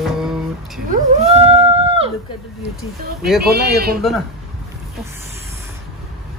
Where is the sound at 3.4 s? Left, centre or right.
Right.